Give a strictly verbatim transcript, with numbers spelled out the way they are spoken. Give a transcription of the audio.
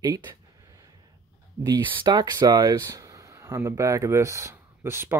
eight. The stock size on the back of this, the spine.